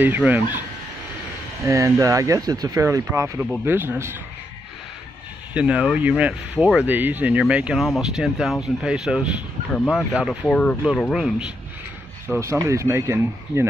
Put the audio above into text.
These rooms. And I guess it's a fairly profitable business. You know, you rent 4 of these and you're making almost 10,000 pesos per month out of 4 little rooms. So somebody's making, you